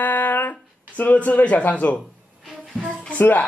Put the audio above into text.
是不是刺猬小仓鼠？是啊。